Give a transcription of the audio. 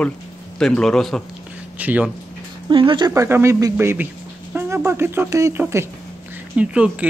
Tembloroso, chillón. Venga, para acá, mi big baby. Venga, pa' que it's okay, it's okay. It's okay.